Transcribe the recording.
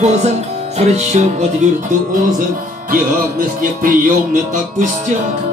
С врачом от виртуоза, диагноз неприемный, так пустяк.